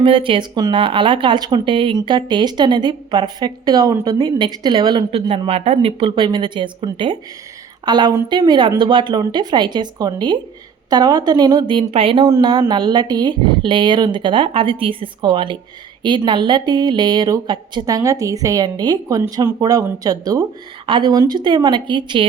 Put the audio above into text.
మీద చేసుకున్న అలా కాల్చుకుంటే ఇంకా టేస్ట్ అనేది పర్ఫెక్ట్గా ఉంటుంది, నెక్స్ట్ లెవెల్ ఉంటుంది అనమాట నిప్పుల పొయ్యి మీద చేసుకుంటే. అలా ఉంటే మీరు అందుబాటులో ఉంటే ఫ్రై చేసుకోండి. తర్వాత నేను దీనిపైన ఉన్న నల్లటి లేయర్ ఉంది కదా, అది తీసేసుకోవాలి. ఈ నల్లటి లేయరు ఖచ్చితంగా తీసేయండి, కొంచెం కూడా ఉంచొద్దు. అది ఉంచితే మనకి.